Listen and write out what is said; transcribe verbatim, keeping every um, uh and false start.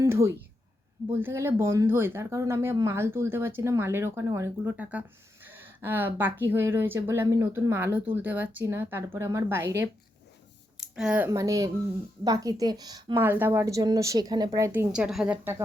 বন্ধই, বলতে গেলে বন্ধই। তার কারণ আমি মাল তুলতে পারছি না, মালের ওখানে অনেকগুলো টাকা বাকি হয়ে রয়েছে বলে আমি নতুন মালও তুলতে পারছি না। তারপরে আমার বাইরে মানে বাকিতে মাল দেওয়ার জন্য সেখানে প্রায় তিন চার হাজার টাকা।